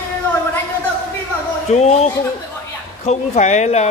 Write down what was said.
Rồi mà anh đưa tự công ty vào rồi. Chú không phải là.